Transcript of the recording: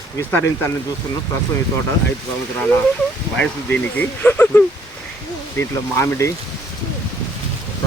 విస్తరించాలని చూస్తున్నాం. ప్రస్తుతం ఈ తోట 5 సంవత్సరాల వయసు దీనికి. దీంట్లో మామిడి.